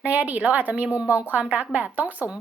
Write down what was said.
ในอดีตเราอาจจะมีมุมมองความรักแบบต้องสม